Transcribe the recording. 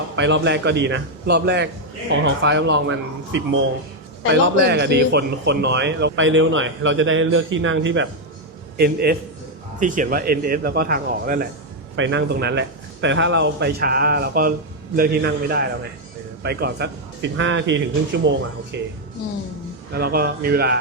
ไปรอบแรกก็ดีนะ รอบแรกของท้องฟ้าจำลองมัน10 โมง ไปรอบแรกอะดีคนคนน้อย เราไปเร็วหน่อย เราจะได้เลือกที่นั่งที่แบบ NS ที่เขียนว่า NS แล้วก็ทางออกนั่นแหละ ไปนั่งตรงนั้นแหละ แต่ถ้าเราไปช้าเราก็เลือกที่นั่งไม่ได้แล้วไงเออไปก่อนสัก15นาทีถึงครึ่งชั่วโมงอะโอเค อืม แล้วเราก็มีเวลา